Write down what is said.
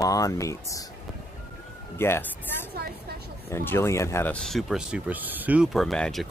Meets guests. And Jillian had a super, super, super magical